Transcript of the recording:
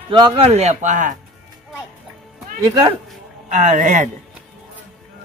ચોકન લે પા. એકન આ રેડ.